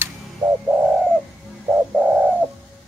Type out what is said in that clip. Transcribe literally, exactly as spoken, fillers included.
(no speech)